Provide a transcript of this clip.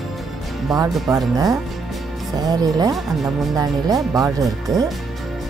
Border பாருங்கள், சேரீயில் அந்த முந்தானியில் border இருக்குது.